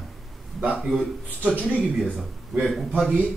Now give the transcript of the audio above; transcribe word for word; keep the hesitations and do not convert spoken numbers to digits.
나 이거 숫자 줄이기 위해서. 왜? 곱하기.